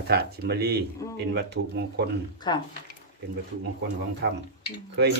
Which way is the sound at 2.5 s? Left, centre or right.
Centre.